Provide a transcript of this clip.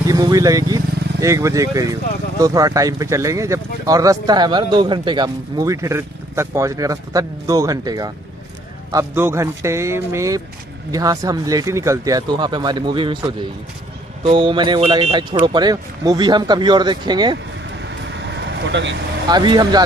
कि मूवी लगेगी 1 बजे करीब, तो थोड़ा टाइम पे चलेंगे जब। और रास्ता है हमारा 2 घंटे का, मूवी थिएटर तक पहुंचने का रास्ता था 2 घंटे का। अब 2 घंटे में यहाँ से हम लेट ही निकलते हैं तो वहाँ पे हमारी मूवी मिस हो जाएगी। तो मैंने बोला कि भाई छोड़ो परे, मूवी हम कभी और देखेंगे, अभी हम जाते।